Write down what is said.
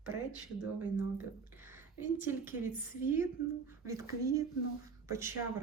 Пречудовий нобіль. Він тільки відсвітнув, відквітнув, почав.